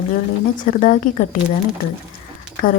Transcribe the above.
വലിയ ഉള്ളീനെ ചെറുതാക്കി കട്ട് ചെയ്താണ് ഇട്ടത്.